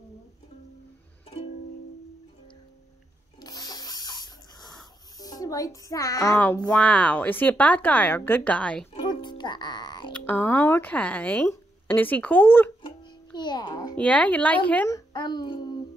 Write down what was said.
Like that. Oh, wow. Is he a bad guy or a good guy? Good guy. Oh, okay. And is he cool? Yeah. Yeah, you like him?